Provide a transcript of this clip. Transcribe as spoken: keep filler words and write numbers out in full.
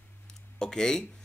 Okay.